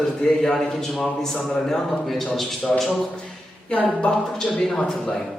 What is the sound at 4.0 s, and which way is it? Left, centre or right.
A man's voice, centre.